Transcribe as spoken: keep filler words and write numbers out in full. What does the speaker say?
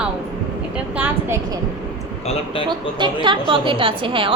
এটার কাজ দেখেন। কালারটা প্রত্যেকটার পকেট আছে, হ্যাঁ।